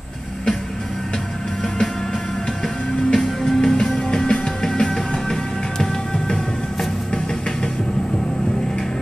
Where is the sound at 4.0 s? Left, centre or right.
Left.